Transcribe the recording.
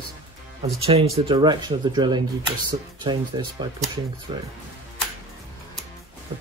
And to change the direction of the drilling, you just change this by pushing through.